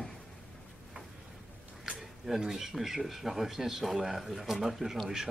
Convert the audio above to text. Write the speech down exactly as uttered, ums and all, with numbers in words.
Je, je, je reviens sur la, la remarque de Jean-Richard.